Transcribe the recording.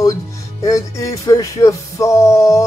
and Ifa.